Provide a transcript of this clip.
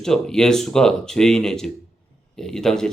예수가 죄인의 집. 이 당시에.